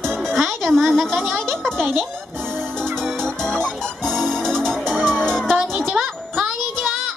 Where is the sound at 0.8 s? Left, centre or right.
Centre.